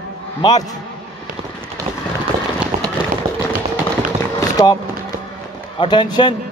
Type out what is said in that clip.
March. Stop. Attention.